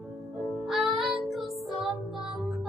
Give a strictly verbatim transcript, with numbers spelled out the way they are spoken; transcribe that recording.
Aku sapa?